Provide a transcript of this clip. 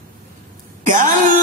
كلا.